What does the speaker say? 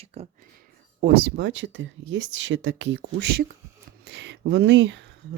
Ось, бачите, є ще такий кущик. Вони